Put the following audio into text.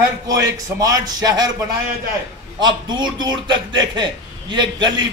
शहर को एक स्मार्ट शहर बनाया जाए। आप दूर दूर तक देखें, ये गली।